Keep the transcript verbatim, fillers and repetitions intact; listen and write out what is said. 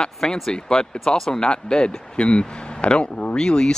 Not fancy, but it's also not dead. And I don't really